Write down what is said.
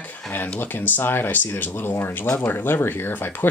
And look inside, I see there's a little orange lever here. If I push